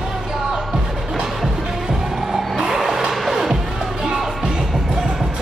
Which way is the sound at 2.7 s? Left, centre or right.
Centre.